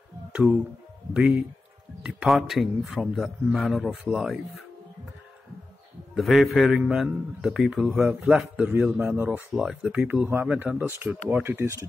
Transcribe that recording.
To be departing from the manner of life. The wayfaring men, the people who have left the real manner of life, the people who haven't understood what it is to